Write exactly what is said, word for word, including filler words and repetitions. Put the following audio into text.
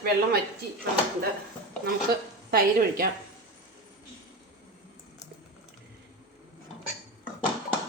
വെള്ളം വറ്റി വന്നിട്ടുണ്ട്. നമുക്ക് തൈര് ഒഴിക്കാം.